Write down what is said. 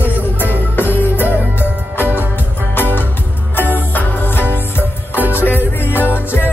Cherry, oh.